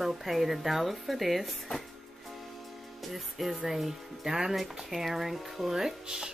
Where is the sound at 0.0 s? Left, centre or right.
Centre.